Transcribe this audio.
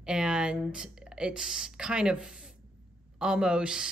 And it's kind of almost